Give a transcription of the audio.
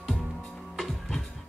(no speech)